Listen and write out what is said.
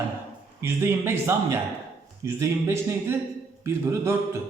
%25 zam geldi. %25 neydi? 1 bölü 4'tü.